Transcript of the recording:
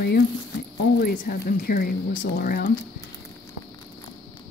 You, I always have them carry a whistle around.